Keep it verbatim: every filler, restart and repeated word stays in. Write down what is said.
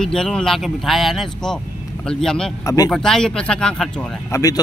डेरों ने ला के बिठाया है ना इसको बल्दिया में, वो पता है ये पैसा कहाँ खर्च हो रहा है। अभी तो।